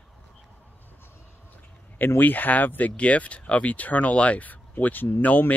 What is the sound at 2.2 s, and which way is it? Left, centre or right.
Speech, left.